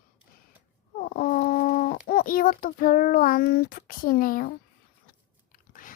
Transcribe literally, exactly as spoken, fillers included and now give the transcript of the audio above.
어, 어, 이것도 별로 안 푹신해요.